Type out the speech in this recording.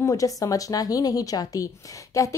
मुझे समझना ही नहीं चाहती। कहती।